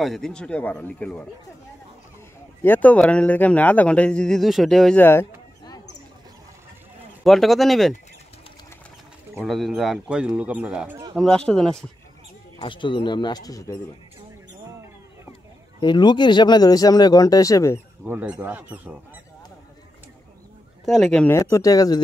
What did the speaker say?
300 টাকা ভাড়া, লিকেল ভাড়া। এত ভাড়া নিলে কেমন? আধা ঘন্টায় যদি 200 টাকা হয়ে যায়। ঘন্টা কত নেবেন? ঘন্টা দিন যান। কয়জন লোক আপনারা? আমরা 8 জন আছি। 8 জনে আপনি 800 টাকা দেবেন। এই লোকের হিসাব নাই ধরেছি আমরা ঘন্টা হিসেবে। ঘন্টায় তো 800। তাহলে কেমনে এত টাকা যদি।